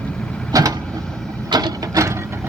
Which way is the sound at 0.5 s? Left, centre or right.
Right.